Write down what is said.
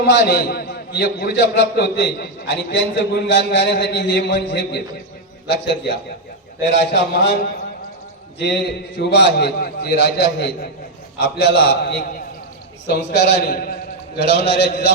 मान आहे की एक ऊर्जा प्राप्त होते आणि त्यांचं गुणगान गाण्यासाठी हे मन झेप घेत. लक्षात घ्या. तर अशा महान जे शोभा आहेत, जे राजा आहेत, आपल्याला एक संस्काराने घडवणाऱ्या जिजा.